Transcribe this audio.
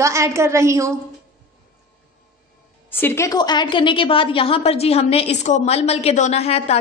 Add कर रही हूँ। सिरके को ऐड करने के बाद यहाँ पर जी हमने इसको मल मल के धोना है।